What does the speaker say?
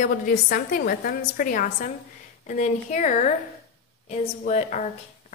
Able to do something with them. It's pretty awesome. And then here is what our